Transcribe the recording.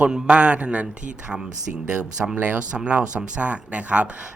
คนบ้าเท่านั้นที่ทำสิ่งเดิมซ้ำแล้วซ้ำเล่าซ้ำซากนะครับ